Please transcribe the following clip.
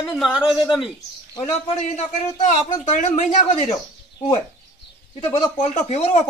તમે મારો છો તમે. ઓલા પણ એ ન કર્યું તો આપણે ત્રણ મહિના નાખો દે રહ્યો. ઓય, એ તો બધો પલટો ફેવરવો.